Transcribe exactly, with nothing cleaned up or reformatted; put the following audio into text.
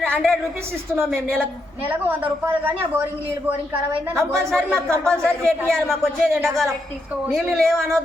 Hundred rupees ఇస్తున్నాం మేము నెలకు. నెలకు వంద రూపాయలు. కానీ ఆ బోరింగ్ నీళ్ళు, బోరింగ్ ఖరాబ్ అయిందని కంపల్సరీ మాకు కంపల్సరీ చేపియాలి. మాకు వచ్చేది ఎండాకాలం, నీళ్ళు లేవు అనొద్దు.